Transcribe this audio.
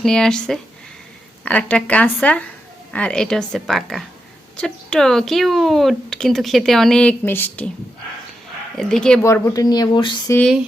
নিয়ে আসছে, আর একটা কাঁচা, আর এটা হচ্ছে পাকা, ছোট্ট কিউট, কিন্তু খেতে অনেক মিষ্টি। এদিকে বরবটি নিয়ে বসছি।